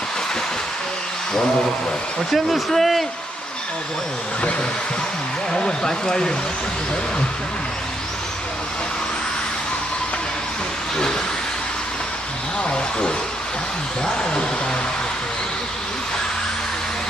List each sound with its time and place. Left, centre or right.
2.3 s speech: centre
5.5 s speech: centre
12.6 s speech: left